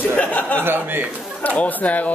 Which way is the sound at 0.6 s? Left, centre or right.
Right.